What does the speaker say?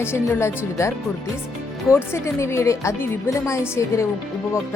ഫാഷനിലുള്ള churidar, kurtis, code set എന്നിവയുടെ അതിവിപുലമായ ശേഖരവും ഉപഭോക്താ.